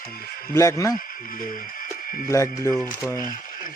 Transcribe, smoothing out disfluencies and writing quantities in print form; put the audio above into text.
Black ना? Black, blue, होय.